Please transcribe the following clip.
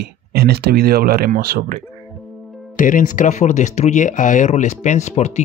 En este video hablaremos sobre Terence Crawford destruye a Errol Spence por